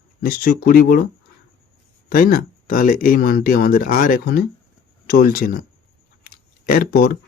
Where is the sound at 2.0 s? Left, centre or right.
Left.